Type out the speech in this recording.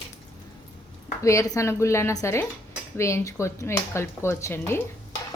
వేరుశనగ గుళ్ళైనా సరే వేయించుకోవచ్చు, కలుపుకోవచ్చండి.